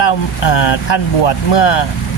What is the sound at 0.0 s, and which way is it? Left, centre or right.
Speech, left.